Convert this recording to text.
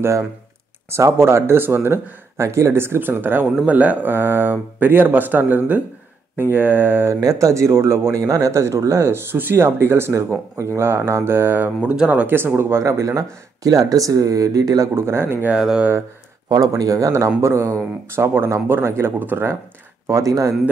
இந்த ஷாப்போட அட்ரஸ் வந்து நான் கீழே டிஸ்கிரிப்ஷனில் தரேன். ஒன்றுமே இல்லை, பெரியார் பஸ் ஸ்டாண்ட்லேருந்து நீங்கள் நேதாஜி ரோட்டில் போனீங்கன்னா நேதாஜி ரோட்டில் சுசி ஆப்டிகல்ஸ்னு இருக்கும். ஓகேங்களா? நான் அந்த முடிஞ்சால் நான் லொக்கேஷன் கொடுக்க பார்க்குறேன். அப்படி இல்லைன்னா கீழே அட்ரஸ் டீட்டெயிலாக கொடுக்குறேன், நீங்கள் அதை ஃபாலோ பண்ணிக்கோங்க. அந்த நம்பரும் ஷாப்போட நம்பரும் நான் கீழே கொடுத்துட்றேன். இப்போ பார்த்தீங்கன்னா இந்த